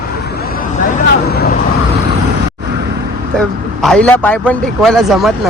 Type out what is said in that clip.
तर भाईला पाय पण टेकवायला जमत नाही.